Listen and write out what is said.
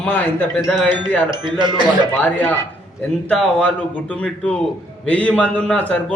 అమ్మ ఇంత పెద్దగా అయింది, వాళ్ళ పిల్లలు వాళ్ళ భార్య ఎంత వాళ్ళు గుట్టుమిట్టు 1000 మంది ఉన్నా సరిపో.